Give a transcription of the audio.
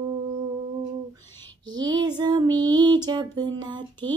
ये ज़मीं जब न थी।